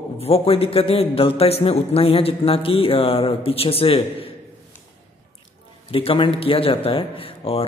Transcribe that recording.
वो कोई दिक्कत नहीं, डलता इसमें उतना ही है जितना कि पीछे से रिकमेंड किया जाता है। और।